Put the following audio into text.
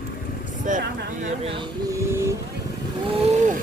แซ่บอีหลี โอ้